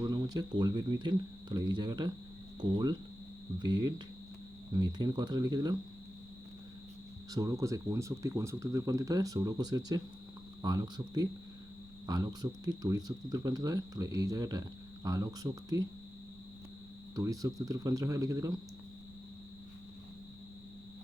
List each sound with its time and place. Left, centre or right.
0.0 s speech: centre
7.3 s speech: centre
17.2 s speech: centre